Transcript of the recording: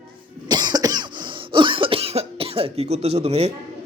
কি করতেছো তুমি?